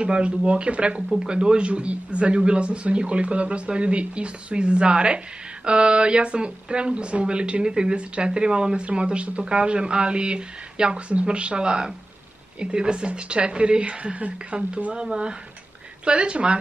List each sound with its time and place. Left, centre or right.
0.0 s a man's voice: right